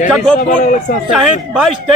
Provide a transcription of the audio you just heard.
चाहे गोपुर, चाहे 22।